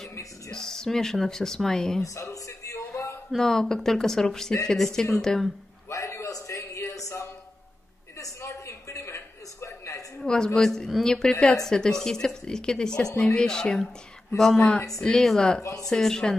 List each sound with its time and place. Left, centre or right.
0.5 s a woman's voice: centre
2.3 s music: left
3.3 s a woman's voice: centre
5.9 s a sound: left
10.2 s a woman's voice: centre
15.6 s speech: left
15.9 s a woman's voice: centre